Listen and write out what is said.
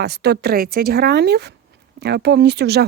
130 грамів, повністю вже.